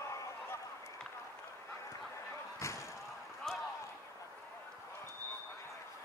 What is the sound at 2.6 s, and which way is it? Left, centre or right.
Slam, left.